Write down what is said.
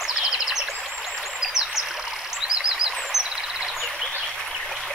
(no speech)